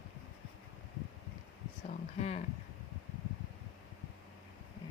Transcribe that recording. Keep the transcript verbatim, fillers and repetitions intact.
สองห้า